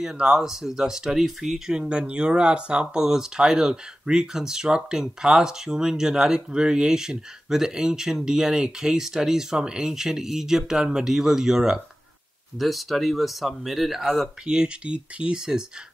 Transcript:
Analysis, the study featuring the Nuwayrat sample was titled Reconstructing Past Human Genetic Variation with Ancient DNA, Case Studies from Ancient Egypt and Medieval Europe. This study was submitted as a PhD thesis.